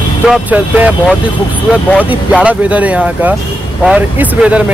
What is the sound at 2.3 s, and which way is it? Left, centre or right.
Speech, centre.